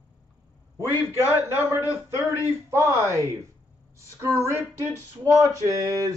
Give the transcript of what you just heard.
We've got number to 35, scripted swatches,